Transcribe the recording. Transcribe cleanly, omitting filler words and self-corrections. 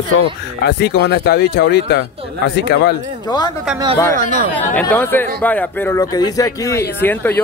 Ojos, así como anda esta bicha ahorita, así cabal. Yo ando también así, ¿no? Entonces, vaya, pero lo que dice aquí, siento yo.